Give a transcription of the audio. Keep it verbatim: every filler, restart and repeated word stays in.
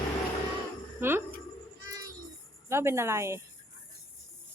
หืม แล้วเป็นอะไร?